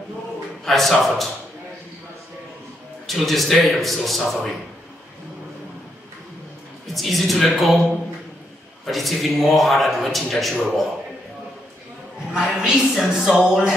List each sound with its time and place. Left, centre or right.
0.7 s a man's voice: centre
3.1 s a man's voice: centre
6.9 s a man's voice: centre
12.3 s a sound: centre